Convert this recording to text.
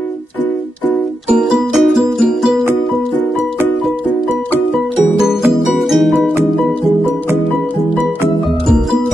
(no speech)